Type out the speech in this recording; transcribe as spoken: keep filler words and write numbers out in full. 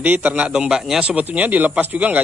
Jadi ternak dombanya sebetulnya dilepas juga nggak.